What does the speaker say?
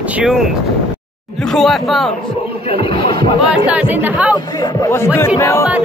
Tuned. Look who I found. Bar Stars in the house. What's good, Mel?